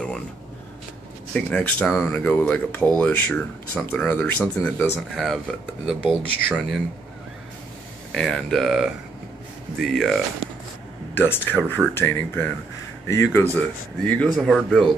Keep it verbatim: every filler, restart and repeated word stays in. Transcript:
One. I think next time I'm gonna go with like a Polish or something or other, something that doesn't have the bulge trunnion and uh, the uh, dust cover retaining pin. The Yugo's a the Yugo's a hard build.